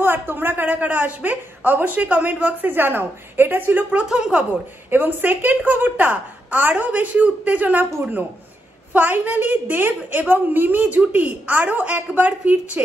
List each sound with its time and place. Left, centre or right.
0.0 s a woman's voice: right
4.1 s speech: centre
4.9 s a woman's voice: right